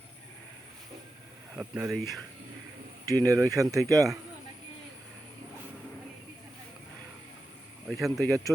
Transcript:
আপনার এই টিনের ওইখান থেকে।